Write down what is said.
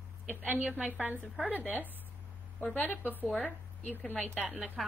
If any of my friends have heard of this or read it before, you can write that in the comments.